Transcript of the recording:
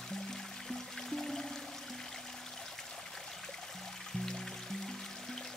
(no speech)